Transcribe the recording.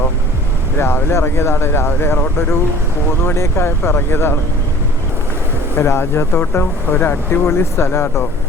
രാവിലെ ഇറങ്ങിയതാണ്. രാവിലെ അറൗണ്ട് ഒരു 3 മണിയൊക്കെ ആയപ്പോൾ ഇറങ്ങിയതാണ്. രാജാത്തോട്ടം ഒരു അടിപൊളി സ്ഥലമാണ് കേട്ടോ.